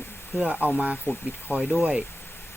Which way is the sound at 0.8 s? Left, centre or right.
Centre.